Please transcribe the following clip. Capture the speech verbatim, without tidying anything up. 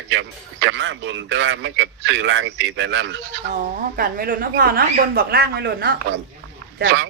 จะจะมาบนแต่ว่ามันก็ซื้อล่างตีไปนั่น อ๋อกันไว้หล่นเนาะพ่อเนาะบนบอกล่างไว้หล่นเนาะ ครับ จ้ะ สอง